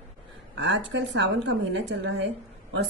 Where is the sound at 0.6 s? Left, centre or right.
Right.